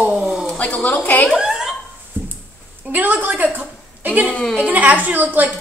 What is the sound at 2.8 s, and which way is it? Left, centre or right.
Speech, right.